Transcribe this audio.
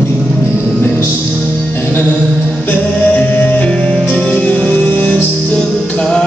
Niet meer mist en het bed is te koud.